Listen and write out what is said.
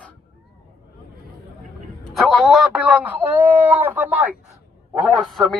To Allah belongs all of the might. وهو السميع.